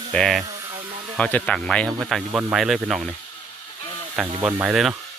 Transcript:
แต่ เขาจะตั้งไม้ครับ มาตั้งอยู่บนไม้เลยพี่น้องนี่ ตั้งอยู่บนไม้เลยเนาะ